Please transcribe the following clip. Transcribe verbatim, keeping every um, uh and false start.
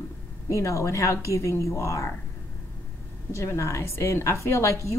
You know, and how giving you are, Geminis. And I feel like you